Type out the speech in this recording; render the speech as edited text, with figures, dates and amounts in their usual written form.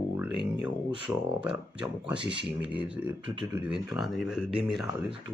Legnoso, però diciamo quasi simili, tutti e due di 21 anni, ripeto, Demiral il